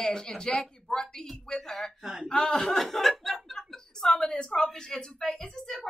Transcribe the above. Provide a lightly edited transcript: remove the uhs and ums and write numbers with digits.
And Jackie brought the heat with her. Honey. Some of this crawfish etouffee. Is it still